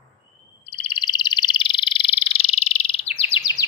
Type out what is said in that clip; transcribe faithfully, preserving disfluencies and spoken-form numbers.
(no speech)